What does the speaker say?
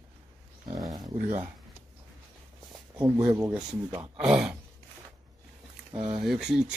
우리가 공부해 보겠습니다. 역시 이